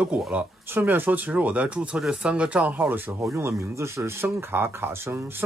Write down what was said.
果了。顺便说，其实我在注册这三个账号的时候，用的名字是声卡卡生。